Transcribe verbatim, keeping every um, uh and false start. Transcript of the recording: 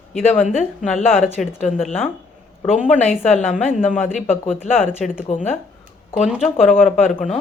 இதை வந்து நல்லா அரைச்சி எடுத்துகிட்டு வந்துடலாம். ரொம்ப நைஸாக இல்லாமல் இந்த மாதிரி பக்குவத்தில் அரைச்சி எடுத்துக்கோங்க. கொஞ்சம் கொரகொரப்பாக இருக்கணும்.